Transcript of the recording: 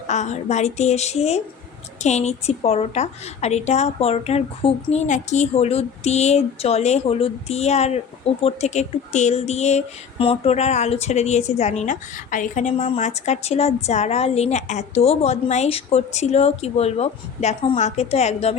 আর বাড়িতে এসে খেয়ে নিচ্ছি পরোটা। আর এটা পরোটার ঘুগনি নাকি হলুদ দিয়ে, জলে হলুদ দিয়ে আর উপর থেকে একটু তেল দিয়ে মটর আর আলু ছেড়ে দিয়েছে জানি না। আর এখানে মা মাছ কাটছিল, আর যারা লিনা এত বদমাইশ করছিল কি বলবো। দেখো মাকে তো একদমই।